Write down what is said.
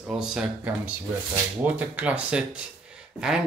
Also comes with a water closet, hand